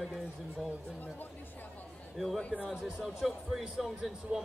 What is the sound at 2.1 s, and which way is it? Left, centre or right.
Speech, centre.